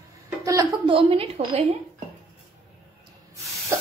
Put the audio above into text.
तो लगभग 2 मिनट हो गए हैं। तो